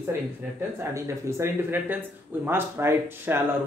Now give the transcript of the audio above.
Indefinite tense, and in a future indefinite tense we must write shall or.